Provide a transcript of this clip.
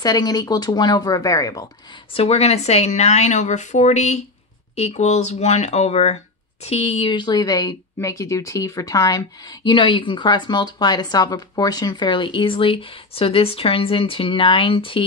Setting it equal to 1 over a variable. So we're going to say 9 over 40 equals 1 over t. Usually they make you do t for time. You know you can cross multiply to solve a proportion fairly easily. So this turns into 9t.